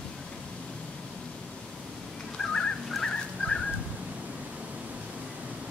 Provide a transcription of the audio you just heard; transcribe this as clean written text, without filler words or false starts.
(no speech)